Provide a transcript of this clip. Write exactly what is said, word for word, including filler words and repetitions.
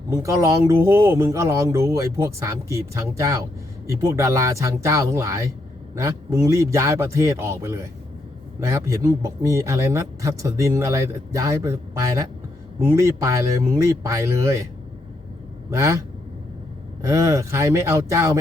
มึงก็ลองดู มึงก็ลองดูไอ้พวกสามกีบชังเจ้าไอ้พวกดาราชังเจ้าทั้งหลายนะ มึงรีบย้ายประเทศออกไปเลย นะครับ เห็นบอกมีอะไรนะทัศดินอะไรย้ายไปไปแล้ว มึงรีบไปเลย มึงรีบไปเลย นะ เออ ใครไม่เอาเจ้าไม่